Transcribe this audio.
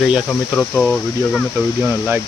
રહ્યા છો મિત્રો. તો વિડીયો ગમે તો વિડીયોને લાઈક.